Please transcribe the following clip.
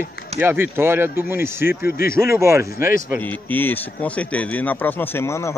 E a vitória do município de Júlio Borges, não é isso, Padre? Isso, com certeza. E na próxima semana